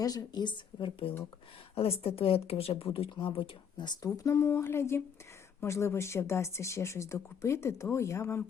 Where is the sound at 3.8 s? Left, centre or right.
Left.